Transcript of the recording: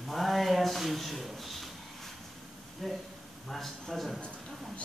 前足後ろ足で真下じゃなくて。